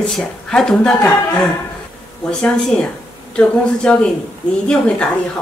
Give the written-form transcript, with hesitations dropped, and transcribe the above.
而且还懂得感恩。我相信呀，这公司交给你，你一定会打理好。